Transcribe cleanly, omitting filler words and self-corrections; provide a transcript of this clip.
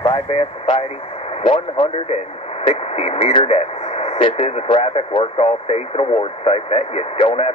Sideband Society 160 meter net. This is a traffic works all station awards type net. You don't have